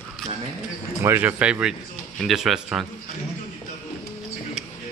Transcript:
What is your favorite in this restaurant?